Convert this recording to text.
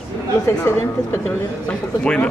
Los excedentes petroleros tampoco. Bueno,